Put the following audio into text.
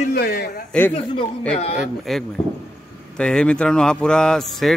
एक एक एक एक मिनिट. तर हे मित्रांनो, हा पुरा सेट.